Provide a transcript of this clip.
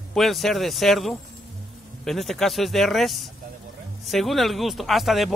Pueden ser de cerdo, en este caso es de res, según el gusto, hasta de